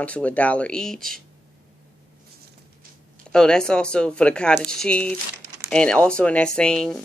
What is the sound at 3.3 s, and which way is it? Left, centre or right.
Speech, centre.